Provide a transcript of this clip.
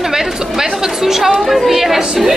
Eine weitere Zuschauerin, wie heißt du?